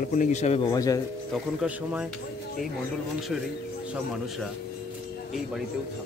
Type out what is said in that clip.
কাল্পনিক হিসাবে ভাবা যায়, তখনকার সময় এই মণ্ডল বংশেরই সব মানুষরা এই বাড়িতেও থাকত।